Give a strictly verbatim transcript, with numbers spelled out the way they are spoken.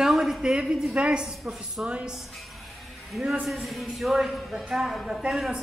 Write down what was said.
Então ele teve diversas profissões. De mil novecentos e vinte e oito para cá, até mil novecentos.